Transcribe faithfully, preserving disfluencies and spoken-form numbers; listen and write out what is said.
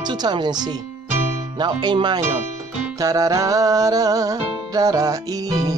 Two times in C. Now A minor. Ta da da da da da E.